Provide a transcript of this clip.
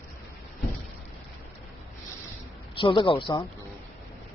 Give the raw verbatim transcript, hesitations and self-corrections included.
Çöldə qalırsan?